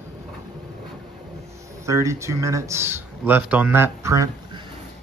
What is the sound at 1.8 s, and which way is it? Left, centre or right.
Speech, centre.